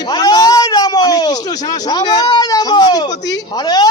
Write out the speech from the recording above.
আমি কৃষ্ণ সেনা সংঘের সংঘাধিপতি।